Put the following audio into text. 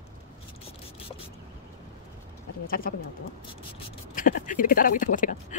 나중에 자리 잡으면 또 이렇게 자라고 있다고 제가.